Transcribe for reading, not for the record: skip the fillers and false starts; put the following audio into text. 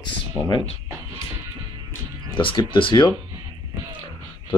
Moment. Das gibt es hier.